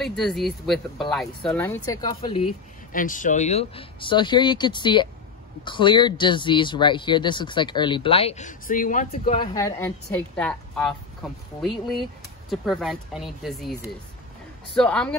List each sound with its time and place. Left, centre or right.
0.0 s speech: centre
2.9 s speech: left
9.4 s speech: centre